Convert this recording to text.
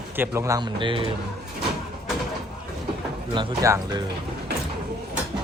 เก็บลงลังเหมือนเดิม ลงลังทุกอย่างเลย